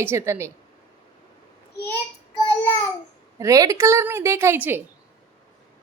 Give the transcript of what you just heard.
છે તને? રેડ કલરની દેખાય છે.